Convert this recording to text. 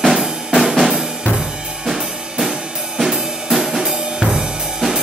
(no speech)